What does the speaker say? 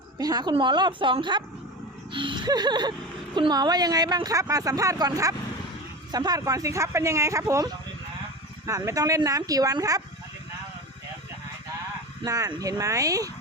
ไปหาคุณหมอรอบสองครับ คุณหมอว่ายังไงบ้างครับสัมภาษณ์ก่อนครับ สัมภาษณ์ก่อนสิครับ เป็นยังไงครับผม นั่นไม่ต้องเล่นน้ำกี่วันครับ นั่นเห็นไหม